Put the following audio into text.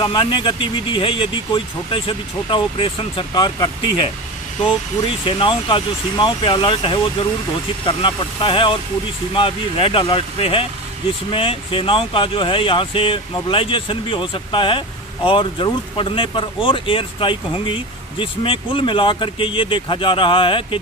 सामान्य गतिविधि है। यदि कोई छोटे से भी छोटा ऑपरेशन सरकार करती है तो पूरी सेनाओं का जो सीमाओं पे अलर्ट है वो ज़रूर घोषित करना पड़ता है और पूरी सीमा अभी रेड अलर्ट पे है, जिसमें सेनाओं का जो है यहाँ से मोबिलाइजेशन भी हो सकता है और ज़रूरत पड़ने पर और एयर स्ट्राइक होंगी, जिसमें कुल मिलाकर के ये देखा जा रहा है कि।